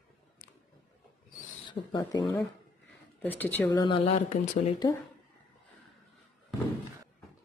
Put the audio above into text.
So பார்த்தீங்கன்னா இந்த stitch எவ்வளோ நல்லா இருக்குன்னு சொல்லிட்டு.